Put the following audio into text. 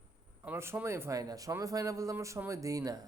আমরা সময় পাই না। সময় পাই না বলতে আমরা সময় দিই না।